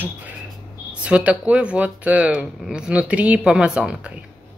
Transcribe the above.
С вот такой вот внутри помазанкой.